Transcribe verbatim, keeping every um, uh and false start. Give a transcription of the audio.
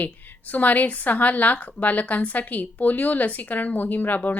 सुमारे सहा लाख बालकांसाठी पोलिओ लसीकरण मोहीम राबवण्यात.